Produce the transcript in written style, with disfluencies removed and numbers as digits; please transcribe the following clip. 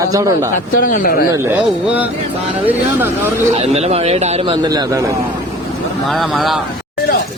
കച്ചവടം ഉണ്ടോ? കച്ചവടം കണ്ടോ? ഒന്നുമില്ലേ? ഇന്നലെ മഴയായിട്ട് ആരും വന്നില്ല, അതാണ്. മഴ മഴ.